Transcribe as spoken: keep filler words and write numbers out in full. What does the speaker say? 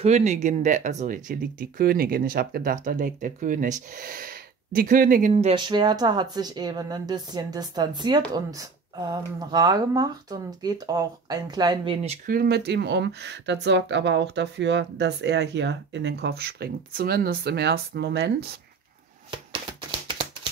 Königin der, also hier liegt die Königin, ich habe gedacht, da liegt der König. Die Königin der Schwerter hat sich eben ein bisschen distanziert und ähm, rar gemacht und geht auch ein klein wenig kühl mit ihm um. Das sorgt aber auch dafür, dass er hier in den Kopf springt. Zumindest im ersten Moment.